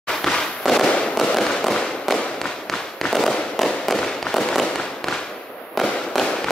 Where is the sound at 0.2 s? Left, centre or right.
Centre.